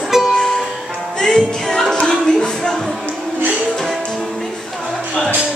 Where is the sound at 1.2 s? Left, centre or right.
Centre.